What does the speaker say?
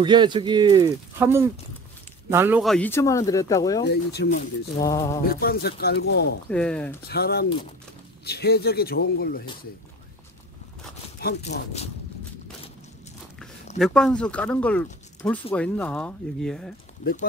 그게 저기 함흥 난로가 2천만 원 들였다고요? 네, 2천만 원 들였어요. 와. 맥반석 깔고 예. 사람 최적에 좋은 걸로 했어요. 황토하고. 맥반석 까는 걸 볼 수가 있나 여기에?